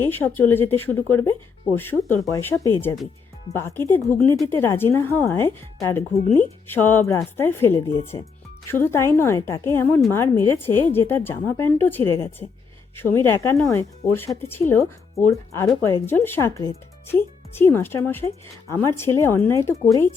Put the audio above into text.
সব চলে যেতে শুরু করবে, পরশু তোর পয়সা পেয়ে যাবি। বাকিতে ঘুগনি দিতে রাজি না হওয়ায় তার ঘুগনি সব রাস্তায় ফেলে দিয়েছে। শুধু তাই নয়, তাকে এমন মার মেরেছে যে তার জামা প্যান্টও ছিঁড়ে গেছে। সমীর একা নয়, ওর সাথে ছিল ওর আরও কয়েকজন সাকরেত। ছি ছি মাস্টারমশাই, আমার ছেলে অন্যায় তো করেই।